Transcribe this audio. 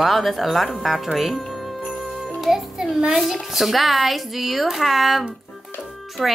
Wow, that's a lot of battery. That's the magic. So guys, do you have train?